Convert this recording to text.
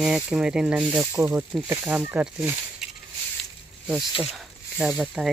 है कि मेरी नंद को होती तो काम करती। दोस्तों क्या बताएं।